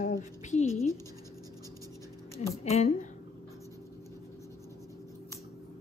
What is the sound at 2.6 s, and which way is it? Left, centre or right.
Speech, left.